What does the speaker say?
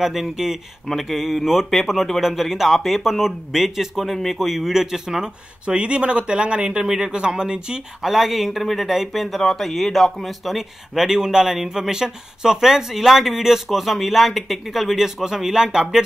దీనికి మనకి paper note ఇవ్వడం జరిగింది. ఆ paper note base చేసుకొని మీకు ఈ వీడియో చేస్తున్నాను. సో ఇది మనకు తెలంగాణ ఇంటర్మీడియట్కి సంబంధించి, అలాగే ఇంటర్మీడియట్ అయిపోయిన తర్వాత ఏ డాక్యుమెంట్స్తోని రెడీ ఉండాలని information. So friends, ఇలాంటి వీడియోస్ కోసం, ఇలాంటి టెక్నికల్ వీడియోస్ కోసం, ఇలాంటి అప్డేట్స్.